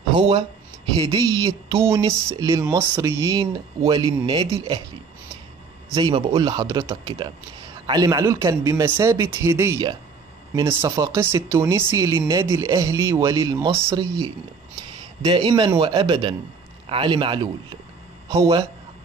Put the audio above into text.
هو هدية تونس للمصريين وللنادي الأهلي. زي ما بقول لحضرتك كده، علي معلول كان بمثابة هدية من الصفاقسي التونسي للنادي الأهلي وللمصريين. دائما وأبدا علي معلول هو.